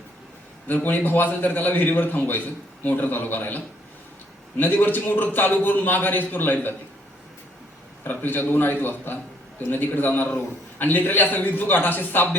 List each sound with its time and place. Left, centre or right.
0.7 s a man's voice: left
8.0 s a man's voice: left